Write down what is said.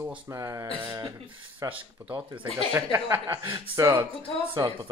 Sås med färskpotatis, tänkte jag säga. Sötpotatis.